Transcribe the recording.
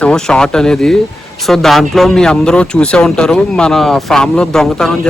Short అనేది. So దాంట్లో మీ అందరూ చూసే ఉంటారు, మన ఫామ్లో దొంగతనం.